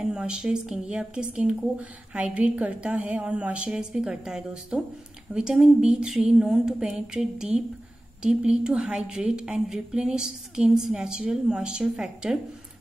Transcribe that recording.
And moisturise skin. ये आपकी skin को हाइड्रेट करता है और मॉइस्चराइज भी करता है दोस्तों। Vitamin B3 known to penetrate deeply to hydrate and replenish skin's natural moisture factor.